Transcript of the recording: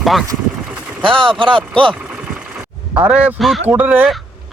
হ্যাঁ ফারাদ ক। আরে ফ্রুট কোটে রে?